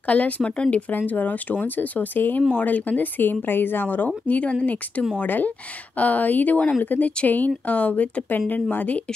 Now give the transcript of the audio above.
Colours மட்டும் difference வரும் stones. So same மாடலுக்கு வந்து சேம் ப்ரைஸாக வரும். இது வந்து நெக்ஸ்ட்டு மாடல். இதுவும் நம்மளுக்கு வந்து chain with pendant மாதிரி.